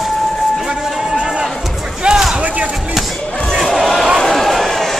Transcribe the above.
Давай, давай, давай, уже надо. Молодец, отлично. Отлично.